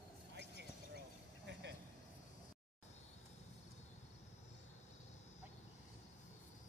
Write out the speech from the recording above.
I can't throw.